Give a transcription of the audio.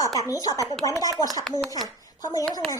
แบบนี้เฉาะแบบไว้ไม่ได้กลัวฉับมือค่ะ เพราะมือยังทำงาน